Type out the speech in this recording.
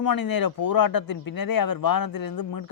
மணி நேர போராட்டத்தின் பின்னரே அவர் வாகனத்திலிருந்து மீட்க.